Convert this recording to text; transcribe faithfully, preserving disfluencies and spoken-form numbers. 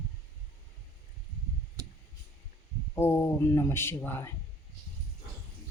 ओम नमः शिवाय.